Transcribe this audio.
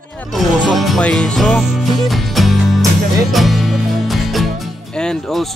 Tusok pa iso. And also